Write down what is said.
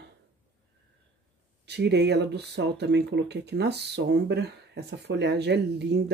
Tirei ela do sol também, coloquei aqui na sombra. Essa folhagem é linda.